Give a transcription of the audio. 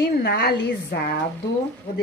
Finalizado. Vou